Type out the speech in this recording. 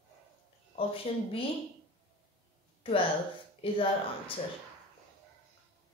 Option B, 12 is our answer.